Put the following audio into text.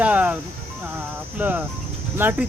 आपलं लाठी.